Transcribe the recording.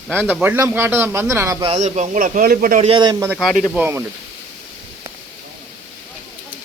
நான் இந்த வெள்ளம் காட்ட தான் வந்து நான் அப்போ அது இப்போ உங்களை கேள்விப்பட்டபடியாக தான் வந்து காட்டிட்டு போக மாட்டேன்.